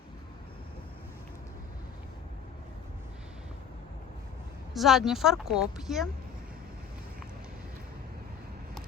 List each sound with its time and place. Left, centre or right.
4.7 s speech: centre